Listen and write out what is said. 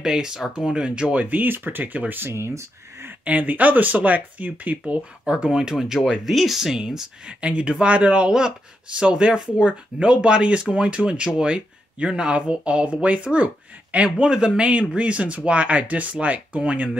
Base are going to enjoy these particular scenes, and the other select few people are going to enjoy these scenes, and you divide it all up, so therefore nobody is going to enjoy your novel all the way through. And one of the main reasons why I dislike going in